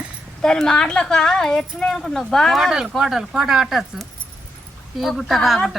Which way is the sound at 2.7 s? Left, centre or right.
Centre.